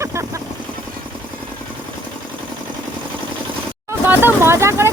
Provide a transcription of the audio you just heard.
কত মজা করে।